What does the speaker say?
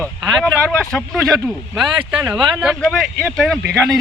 હા, તો મારું આ સપનું જ હતું. બસ તને હવા ના કેમ કે ભાઈ એ તને ભેગા નહીં.